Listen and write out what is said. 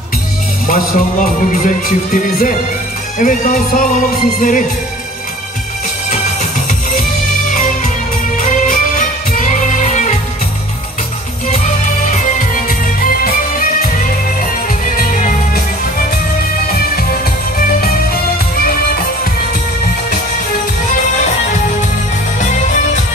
Maşallah bu güzel çiftimize. Evet, dansa alalım sizleri.